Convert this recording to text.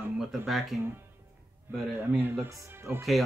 with the backing. But I mean, it looks okay.